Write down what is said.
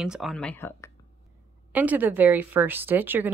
On my hook. Into the very first stitch, you're going